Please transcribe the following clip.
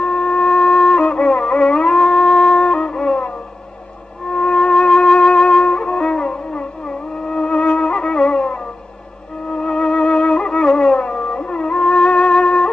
(no speech)